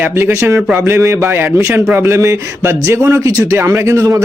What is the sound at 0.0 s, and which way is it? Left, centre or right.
A man's voice, right.